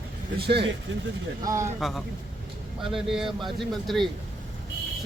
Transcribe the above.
विषय हा माननीय माजी मंत्री.